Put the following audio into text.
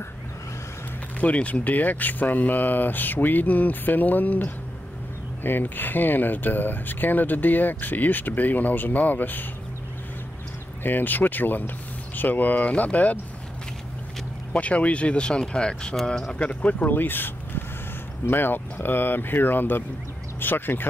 Including some DX from Sweden, Finland, and Canada. Is Canada DX? It used to be when I was a novice. And Switzerland. So not bad. Watch how easy this unpacks. I've got a quick release mount here on the suction cup.